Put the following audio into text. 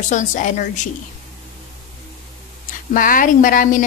Person's energy. Maaring marami na